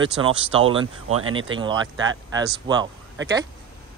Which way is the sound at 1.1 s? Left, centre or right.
Right.